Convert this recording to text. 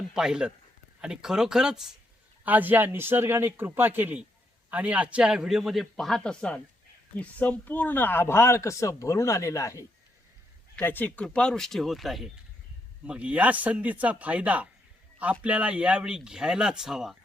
पाहिलं आणि खरोखरच आज या निसर्गाने कृपा केली आणि आजच्या ह्या व्हिडिओमध्ये पाहत असाल की संपूर्ण आभाळ कसं भरून आलेलं आहे, त्याची कृपावृष्टी होत आहे. मग या संधीचा फायदा आपल्याला यावेळी घ्यायलाच हवा.